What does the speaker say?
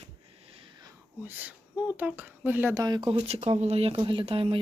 Ось. Ну, так виглядає. Кого цікавило, як виглядає моя.